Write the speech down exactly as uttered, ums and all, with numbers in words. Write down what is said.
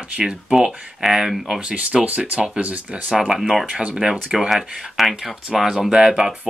Matches, but um, obviously still sit top as a side like Norwich hasn't been able to go ahead and capitalise on their bad form.